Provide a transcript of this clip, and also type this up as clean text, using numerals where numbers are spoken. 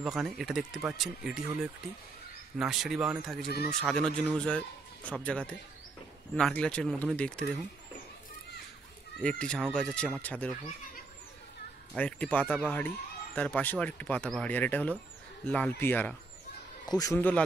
বাগানে এটা দেখতে পাচ্ছেন, এটি হলো একটি নার্সারি বাগানে থাকে, যেগুলো সাজানোর জন্য ইউজ হয় সব জায়গাতে। নারকেল গাছের মতনই দেখতে দেখুন। একটি ঝাউ গাছ আছে আমার ছাদের ওপর, আর একটি পাতাবাহারি, তার পাশেও আরেকটি পাতাবাহারি। আর এটা হলো লাল পেয়ারা, খুব সুন্দর লাল।